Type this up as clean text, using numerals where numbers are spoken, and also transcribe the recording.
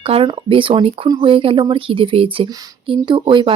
কারণ বেশ অনেকক্ষণ হয়ে গেল, আমার খিদে পেয়েছে। কিন্তু ওই।